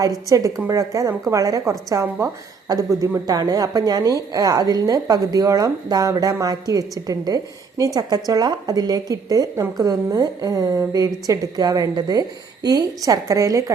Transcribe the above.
അരിച്ചെടുക്കുമ്പോഴൊക്കെ നമുക്ക് വളരെ കുറച്ചാകുമ്പോൾ അത് ബുദ്ധിമുട്ടാണ്. അപ്പം ഞാൻ അതിൽ നിന്ന് പകുതിയോളം അവിടെ മാറ്റി വെച്ചിട്ടുണ്ട്. ഇനി ചക്കച്ചുള അതിലേക്കിട്ട് നമുക്കിതൊന്ന് വേവിച്ചെടുക്കുക വേണ്ടത്. ഈ ശർക്കരയിൽ